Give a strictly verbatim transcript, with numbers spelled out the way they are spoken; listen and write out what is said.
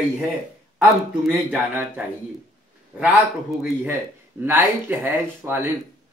है, अब तुम्हें जाना चाहिए। रात हो गई है। Night has fallen.